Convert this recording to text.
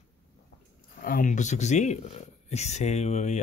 አሁን ብዙ ጊዜ essay ወይ